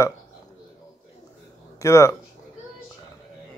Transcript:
Up. Get up.